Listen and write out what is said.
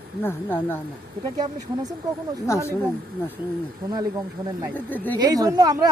না না না না। এটা কি আপনি শুনেছেন কখনো? সোনালী গম? না, শুনিনি। সোনালী গম শোনেন নাই? এই জন্য আমরা।